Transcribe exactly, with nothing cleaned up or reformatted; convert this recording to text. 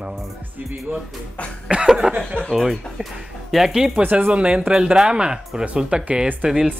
No mames. Y bigote. Uy. Y aquí pues es donde entra el drama. Pues resulta que este D L C.